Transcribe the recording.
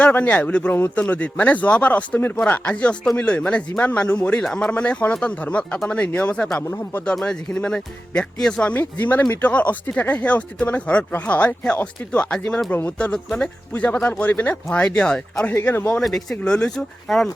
পানী আহে বুলি ব্ৰহ্মপুত্ৰ নদীত। মানে যোৱাবাৰ অষ্টমীৰ পৰা আজি অষ্টমীলৈ মানে যিমান মানুহ মৰিল, আমাৰ মানে সনাতন ধৰ্মত এটা মানে নিয়ম আছে, ব্ৰাহ্মণ সম্প্ৰদায়ৰ মানে যিখিনি মানে ব্যক্তি আছো আমি, যি মানে মৃতকৰ অস্থি থাকে, সেই অস্থিটো মানে ঘৰত ৰখা হয়। সেই অস্থিটো আজি মানে ব্ৰহ্মপুত্ৰ নদীত মানে পূজা পাতাল কৰি পিনে ভৰাই দিয়া হয়। আৰু সেইকাৰণে মই মানে বেগ চেগ লৈ লৈছো, কাৰণ।